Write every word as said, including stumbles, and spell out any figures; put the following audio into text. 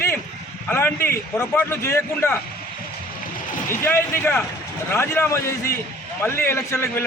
అలాంటి పొరపాట్లు చేయకుండా నిజాయితీగా రాజీనామా చేసి మళ్ళీ ఎలక్షన్లకు వెళ్ళ.